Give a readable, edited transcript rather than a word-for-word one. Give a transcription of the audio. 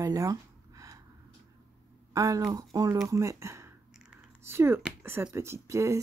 Voilà. Alors, on le remet sur sa petite pièce.